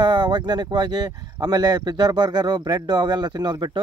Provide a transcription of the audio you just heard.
ವೈಜ್ಞಾನಿಕವಾಗಿ ಆಮೇಲೆ pizza, burger, bread ಅವೆಲ್ಲ ತಿನ್ನೋದು ಬಿಟ್ಟು.